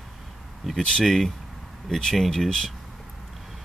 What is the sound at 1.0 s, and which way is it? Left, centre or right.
Speech, centre.